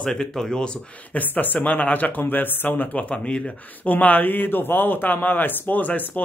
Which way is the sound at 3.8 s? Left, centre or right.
Left.